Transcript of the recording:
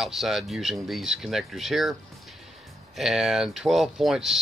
Outside using these connectors here, and 12.